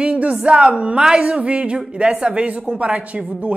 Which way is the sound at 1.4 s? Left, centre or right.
Right.